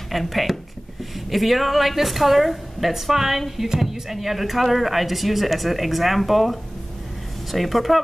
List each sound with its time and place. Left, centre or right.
0.1 s speech: centre